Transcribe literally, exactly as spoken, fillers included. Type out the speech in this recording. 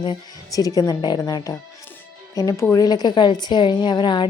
ചിരിക്കുന്നുണ്ടായിരുന്നു കേട്ടോ. പിന്നെ പുഴയിലൊക്കെ കളിച്ച് കഴിഞ്ഞ് അവൻ.